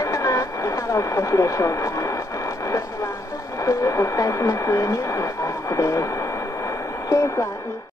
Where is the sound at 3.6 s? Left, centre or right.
Left.